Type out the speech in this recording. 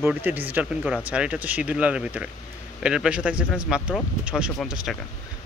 বডিতে digital print করা আছে। আর এটা হচ্ছে সিঁদুর লালের ভিতরে। এটার প্রাইসটা থাকছে ফ্রেন্ডস মাত্র 650 টাকা।